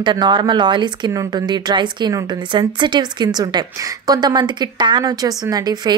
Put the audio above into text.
Normal oily skin ఉంటుంది, dry skin ఉంటుంది, sensitive skins ఉంటాయి. కొంతమందికి ట్యాన్ వచ్చేస్తుందండి.